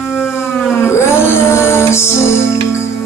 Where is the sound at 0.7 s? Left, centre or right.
Left.